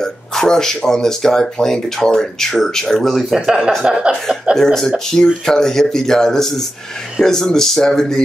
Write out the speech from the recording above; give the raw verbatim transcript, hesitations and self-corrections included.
Crush on this guy playing guitar in church. I really think that was it. There was a cute kind of hippie guy. This is, it was in the seventies.